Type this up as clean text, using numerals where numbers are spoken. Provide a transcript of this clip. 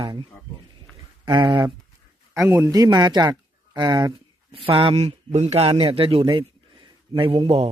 ครับผม องุ่นที่มาจาก ฟาร์มบึงการเนี่ยจะอยู่ ในวงบ่อ